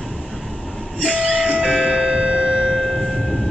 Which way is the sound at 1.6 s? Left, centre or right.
Centre.